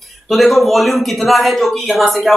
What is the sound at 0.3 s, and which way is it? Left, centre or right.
Speech, centre.